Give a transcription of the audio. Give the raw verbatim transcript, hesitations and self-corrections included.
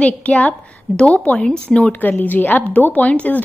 देख के आप दो पॉइंट्स नोट कर लीजिए। आप दो पॉइंट्स इस।